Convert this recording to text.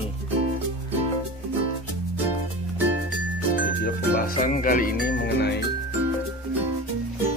Video pembahasan kali ini mengenai